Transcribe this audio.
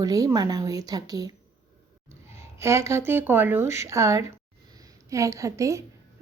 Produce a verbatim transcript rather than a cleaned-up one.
বলেই মানা হয়ে থাকে। এক হাতে কলস আর এক হাতে।